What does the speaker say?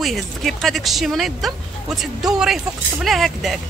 ويهز، كيبقى داكشي منظم وتدوريه فوق الطبلة هكذاك.